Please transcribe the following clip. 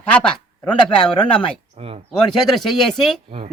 పాప రెండో అమ్మాయి వాడి చేతిలో చెయ్యేసి.